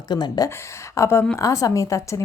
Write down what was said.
ആക്കുന്നുണ്ട്. അപ്പം ആ സമയത്ത് അച്ഛൻ